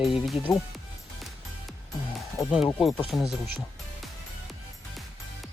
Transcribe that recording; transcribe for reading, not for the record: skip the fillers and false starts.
Я її відідру. Одною рукою просто незручно.